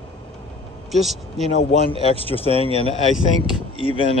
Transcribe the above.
Just, you know, one extra thing. And I think even